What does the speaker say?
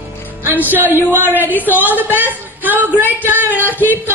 I'm sure you are ready. So all the best. Have a great time, and I'll keep.